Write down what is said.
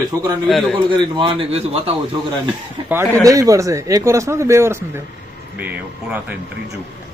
છોકરાને video call કરીને માને કહીશું, બતાવો છોકરાને. પાર્ટી દેવી પડશે. એક વર્ષનો કે 2 વર્ષનો થયો? બે પૂરા થઈને ત્રીજું.